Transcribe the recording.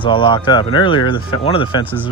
It's all locked up. And earlier, one of the fences